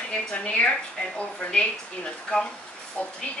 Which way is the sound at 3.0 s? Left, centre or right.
Left.